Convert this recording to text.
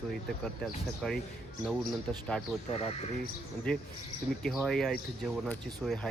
सोय इथं करतात. सकाळी 9 नंतर स्टार्ट होतं, रात्री म्हणजे तुम्ही केव्हा या, इथं जेवणाची सोय आहे.